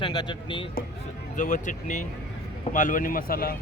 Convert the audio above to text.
शेंगा चटणी, जवस चटणी, मालवणी मसाला.